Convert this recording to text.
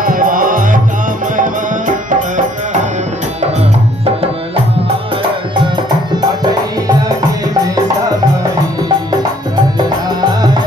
जामवंत सब लायक।